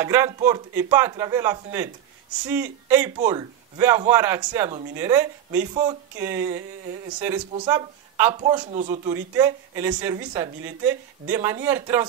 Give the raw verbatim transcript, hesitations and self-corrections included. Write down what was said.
Grande porte et pas à travers la fenêtre. Si Apple veut avoir accès à nos minerais, mais il faut que ses responsables approchent nos autorités et les services habilités de manière transparente.